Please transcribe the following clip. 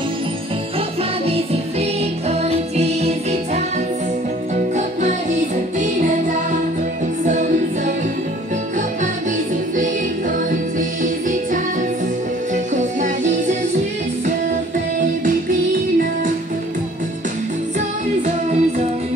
Guck mal, wie sie fliegt und wie sie tanzt. Guck mal, diese Biene da. Summ, summ. Guck mal, wie sie fliegt und wie sie tanzt. Guck mal, diese süße Babybiene. Summ, summ, summ.